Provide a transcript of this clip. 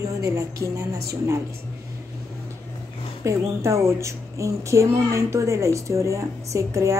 De las quinas nacionales. Pregunta 8. ¿En qué momento de la historia se crea